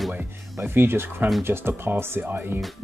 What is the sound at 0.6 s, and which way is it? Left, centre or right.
Speech, right.